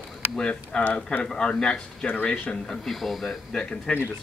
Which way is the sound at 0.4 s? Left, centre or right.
Left.